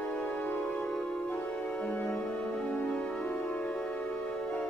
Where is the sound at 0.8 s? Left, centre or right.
Centre.